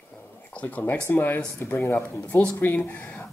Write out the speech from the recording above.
Click on maximize to bring it up in the full screen.